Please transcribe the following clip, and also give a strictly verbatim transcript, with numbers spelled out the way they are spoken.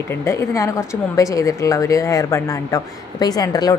ഇത് ഞാൻ കുറച്ച് മുമ്പേ ചെയ്തിട്ടുള്ള ഒരു ഹെയർ ബണ്ണാണ് കേട്ടോ. ഇപ്പോൾ ഈ സെൻറ്ററിലോട്ട്.